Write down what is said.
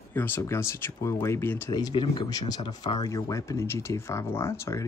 Yo, what's up guys, it's your boy Waby. In today's video, I'm going to show you how to fire your weapon in GTA 5 Online. So I gotta